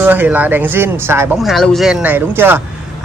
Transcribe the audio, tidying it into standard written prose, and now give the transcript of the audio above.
Thì là đèn zin xài bóng halogen này đúng chưa?